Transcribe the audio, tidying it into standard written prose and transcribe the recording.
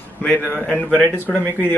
మీరు and varieties కూడా మీకు. ఇది.